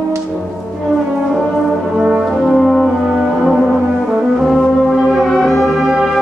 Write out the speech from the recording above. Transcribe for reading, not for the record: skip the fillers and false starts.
(no speech)